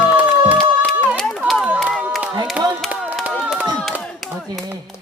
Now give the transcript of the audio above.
앵콜? 오케이.